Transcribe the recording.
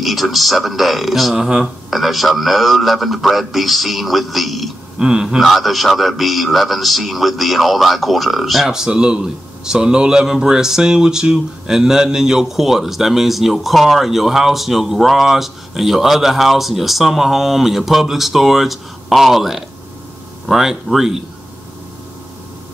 Eaten 7 days. And there shall no leavened bread be seen with thee. Neither shall there be leaven seen with thee in all thy quarters. Absolutely. So no leavened bread seen with you and nothing in your quarters. That means in your car, in your house, in your garage, in your other house, in your summer home, in your public storage, all that. Right? Read.